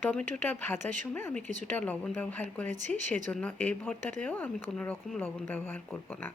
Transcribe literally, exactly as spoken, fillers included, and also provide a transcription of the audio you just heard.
টমেটোটা ভাজার সময় আমি কিছুটা লবণ ব্যবহার করেছি, সেজন্য এই ভর্তাতেও আমি কোনো রকম লবণ ব্যবহার করব না।